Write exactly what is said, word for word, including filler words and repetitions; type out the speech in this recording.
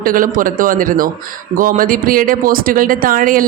പുറത്തു വന്നിരുന്നു. ഗോമതി പ്രിയയുടെ പോസ്റ്റുകളുടെ താഴെയെല്ലാം.